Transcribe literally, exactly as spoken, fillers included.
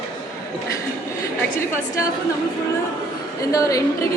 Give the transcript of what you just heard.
Actually first half നമ്മൾ full എന്താ പറയുക, ഇൻട്രിഗിങ്.